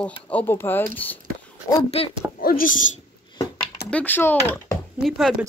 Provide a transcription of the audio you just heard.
Elbow pads, or just Big Show knee pad.